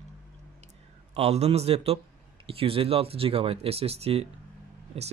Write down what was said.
Aldığımız laptop 256 GB SSD.